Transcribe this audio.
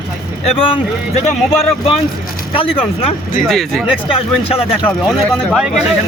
এবং যেটা মোবারকগঞ্জ, কালীগঞ্জ না? জি। নেক্সট আসবো ইনশাল্লাহ, দেখা হবে। অনেক অনেক ভালোবাসা।